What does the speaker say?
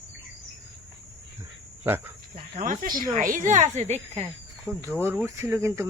রাখো। লাটা মাছের সাইজও আছে দেখতে। খুব জোর উঠছিল কিন্তু।